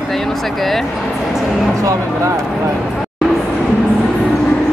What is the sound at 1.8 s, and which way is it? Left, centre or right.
Speech, right.